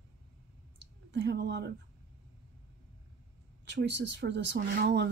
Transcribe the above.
They have a lot of choices for this one, and all of